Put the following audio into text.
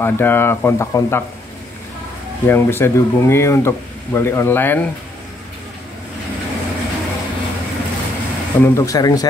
Ada kontak-kontak yang bisa dihubungi untuk beli online. Dan untuk sharing-sharing.